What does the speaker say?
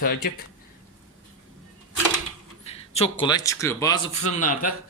Takip. Çok kolay çıkıyor. Bazı fırınlarda.